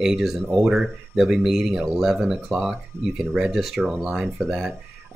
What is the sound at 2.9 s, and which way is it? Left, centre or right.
Speech, right.